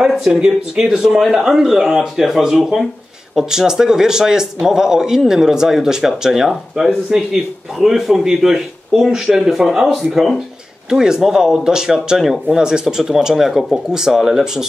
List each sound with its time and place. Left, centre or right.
0.0 s a man's voice: centre